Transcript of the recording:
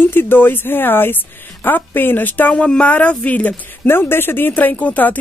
R$ 22 apenas, tá uma maravilha. Não deixa de entrar em contato.